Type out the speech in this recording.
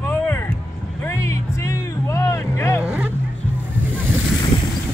Forward. 3, 2, 1, go!